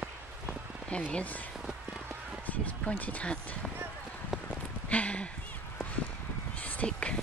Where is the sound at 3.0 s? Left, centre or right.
Left.